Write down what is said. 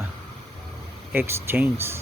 Exchange.